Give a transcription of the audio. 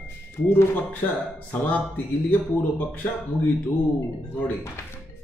ಪೂರ್ವಪಕ್ಷ ಸಮಾಪ್ತಿ. ಇಲ್ಲಿಗೆ ಪೂರ್ವಪಕ್ಷ ಮುಗೀತು ನೋಡಿ.